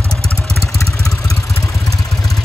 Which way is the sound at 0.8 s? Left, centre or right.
Left.